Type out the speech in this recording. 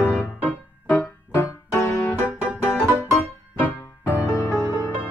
(no speech)